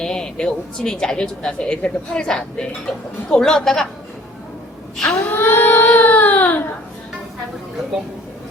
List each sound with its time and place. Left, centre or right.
0.0 s speech: centre
4.9 s speech: centre
5.2 s a sound: left